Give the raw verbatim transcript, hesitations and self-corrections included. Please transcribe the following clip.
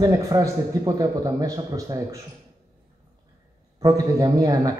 Δεν εκφράζεται τίποτε από τα μέσα προς τα έξω. Πρόκειται για μία.